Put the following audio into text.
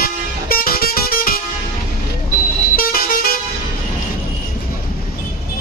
(no speech)